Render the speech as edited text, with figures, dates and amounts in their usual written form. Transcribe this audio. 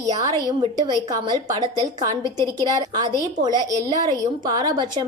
யாரையும் விட்டு வைக்காமல் படத்தில் காண்பித்திருக்கிறார். அதே போல எல்லாரையும் பாரபட்சம்.